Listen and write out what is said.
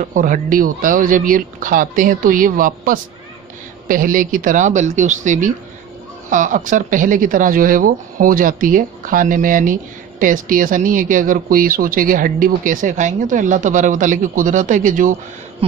और हड्डी होता है, और जब ये खाते हैं तो ये वापस पहले की तरह, बल्कि उससे भी अक्सर पहले की तरह जो है वो हो जाती है खाने में, यानी टेस्टी। ऐसा नहीं है कि अगर कोई सोचे कि हड्डी वो कैसे खाएंगे, तो अल्लाह तबारक व तआला की कुदरत है कि जो।